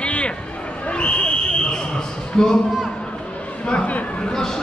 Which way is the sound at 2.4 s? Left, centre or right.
Centre.